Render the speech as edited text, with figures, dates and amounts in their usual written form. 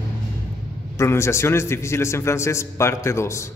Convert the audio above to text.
Pronunciaciones difíciles en francés, parte 2.